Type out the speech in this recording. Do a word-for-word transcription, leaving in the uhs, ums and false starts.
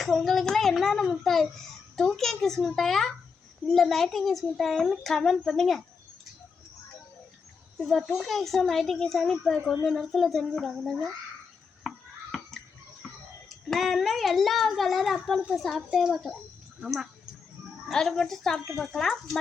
உங்களுக்கெல்லாம் என்னென்ன மிட்டாய், two K kids மிட்டாயா இல்லை நைன்டி கிட்ஸ் மிட்டாயான்னு கமெண்ட் பண்ணுங்க. இப்போ டூ கே கிட்ஸா நைன்டி கிட்ஸான்னு இப்போ கொஞ்ச நேரத்தில் தெரிஞ்சுருவாங்க. நான் என்ன எல்லா கலர் அப்பளத்தை சாப்பிட்டே பார்க்கலாம். ஆமாம், அதை மட்டும் சாப்பிட்டு பார்க்கலாம்.